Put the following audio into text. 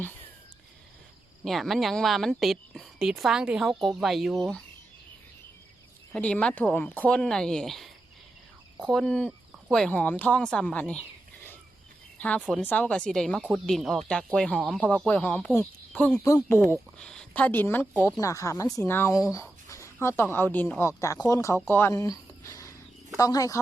เนี่ย มันยังว่ามันติดฟางที่เฮากบไว้อยู่ พอดีมาถ่วมโคนไอ้ โคนกล้วยหอมทองซ้ำบัดนี้ หาฝนเซาก็สิได้มาขุดดินออกจากกล้วยหอม เพราะว่ากล้วยหอมเพิ่งปลูก ถ้าดินมันกบน่ะค่ะ มันสิเน่า เฮาต้องเอาดินออกจากโคนเขาก่อน ต้องให้เขา